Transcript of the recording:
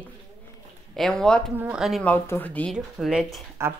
É um ótimo animal tordilho, let.